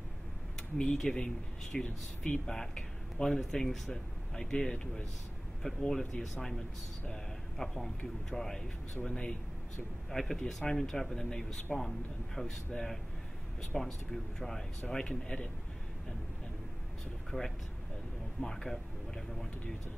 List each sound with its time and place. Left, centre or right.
1.1 s speech: centre
10.1 s speech: centre
17.3 s speech: centre
18.4 s speech: centre